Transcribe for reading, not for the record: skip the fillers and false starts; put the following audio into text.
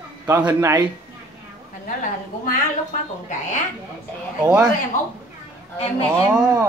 Còn hình này? Hình đó là hình của má lúc má còn trẻ. Ủa? Với em út. Em.